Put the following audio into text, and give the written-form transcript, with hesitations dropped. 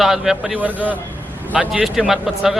आज व्यापारी वर्ग आज GST मार्फत.